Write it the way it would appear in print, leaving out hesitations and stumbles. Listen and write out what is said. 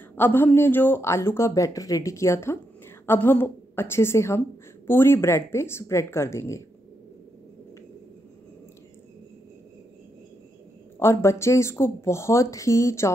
अब हमने जो आलू का बैटर रेडी किया था, अब हम अच्छे से पूरी ब्रेड पे स्प्रेड कर देंगे। और बच्चे इसको बहुत ही चाव।